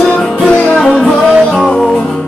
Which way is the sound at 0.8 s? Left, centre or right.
Centre.